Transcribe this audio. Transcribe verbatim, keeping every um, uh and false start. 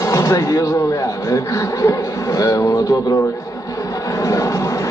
Sai che io sono leale, eh? È una tua prerogativa.